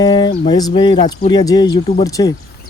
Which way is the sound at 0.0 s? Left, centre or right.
Centre.